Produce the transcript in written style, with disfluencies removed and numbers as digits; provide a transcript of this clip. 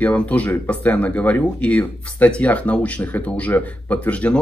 Я вам тоже постоянно говорю, и в статьях научных это уже подтверждено.